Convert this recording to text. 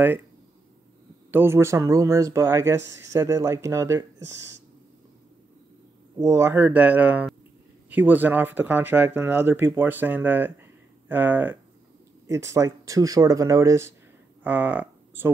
Those were some rumors, but I guess he said that, like, you know, there is. Well, I heard that he wasn't offered the contract, and the other people are saying that it's like too short of a notice. So.